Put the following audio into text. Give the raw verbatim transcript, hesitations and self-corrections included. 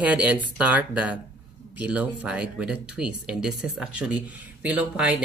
Ahead and start the pillow fight with a twist. And this is actually pillow fight.